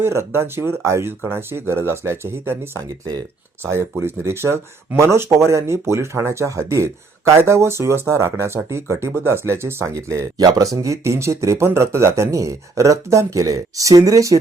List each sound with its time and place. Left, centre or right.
0.0 s speech: right
3.6 s speech: right
9.9 s speech: right
10.3 s speech: right
10.8 s speech: right